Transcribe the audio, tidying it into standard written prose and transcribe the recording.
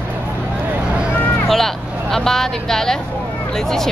好啦，阿媽點解呢？你之前。